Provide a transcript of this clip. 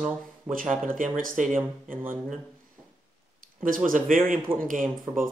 Which happened at the Emirates Stadium in London. This was a very important game for both.